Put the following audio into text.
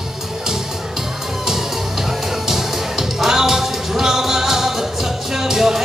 I want your drama, the touch of your